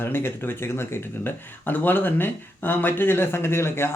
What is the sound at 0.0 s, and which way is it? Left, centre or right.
Speech, left.